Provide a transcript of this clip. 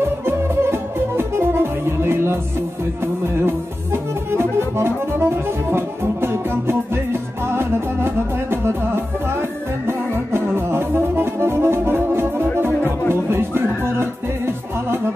El-i la sufletul meu. Așa fac nuntă ca-n povești, da, da, da, da, da, da, da, da, da, da, da. Ca povești împărătești, ala, da.